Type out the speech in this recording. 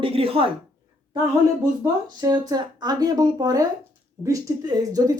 Degree হয়, তাহলে বুঝবো সে হচ্ছে আগে এবং পরে বৃষ্টিতে যদি।